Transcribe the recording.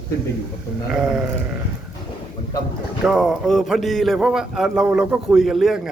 ขึ้นไปอยู่กับตรงนั้น เออ มันก้ำกึ่ง ก็เออพอดีเลยเพราะว่าเราก็คุยกันเรื่อง